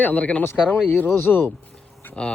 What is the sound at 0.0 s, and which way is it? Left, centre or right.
Speech, left.